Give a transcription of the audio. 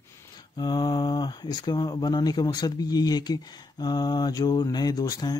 इसका बनाने का मकसद भी यही है कि जो नए दोस्त हैं।